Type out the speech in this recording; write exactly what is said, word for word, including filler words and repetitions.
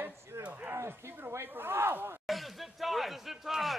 Just keep it away from me. Where's the zip tie? Where's the zip tie?